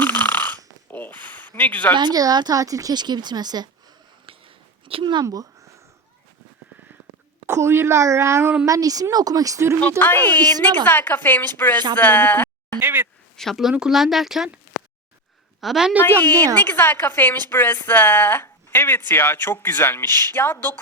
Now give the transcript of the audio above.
Of ne güzel. Bence de tatil keşke bitmese. Kim lan bu? Koyular lan oğlum, ben ismini okumak istiyorum videoda. İsme Ay ne bak. güzel kafeymiş burası. Şablonu Evet. Şablonu kullan derken. Ha ben de diyorum ne ya? Ay ne güzel kafeymiş burası. Evet ya, çok güzelmiş. Ya.